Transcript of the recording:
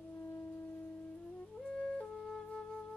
(no speech)